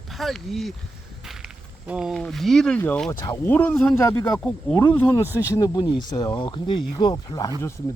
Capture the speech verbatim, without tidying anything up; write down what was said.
팔, 이, 어, 니를요. 자, 오른손잡이가 꼭 오른손을 쓰시는 분이 있어요. 근데 이거 별로 안 좋습니다.